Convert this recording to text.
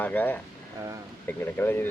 எங்களை கலைஞர்.